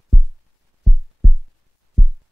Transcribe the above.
(no speech)